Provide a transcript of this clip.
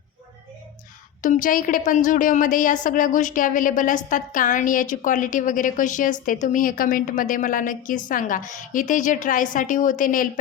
तुमच्या इकडे पण झुडिओमध्ये या सगळ्या गोष्टी अवेलेबल असतात का आणि याची क्वालिटी वगैरे कशी असते, तुम्ही हे कमेंटमध्ये मला नक्कीच सांगा. इथे जे ट्रायसाठी होते नेल.